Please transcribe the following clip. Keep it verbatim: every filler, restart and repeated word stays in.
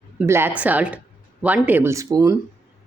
Black salt one tablespoon.